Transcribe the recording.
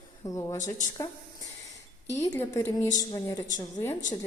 Ложечка. І для перемішування речовин чи для